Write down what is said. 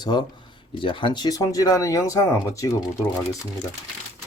이제 한치 손질하는 영상 한번 찍어 보도록 하겠습니다.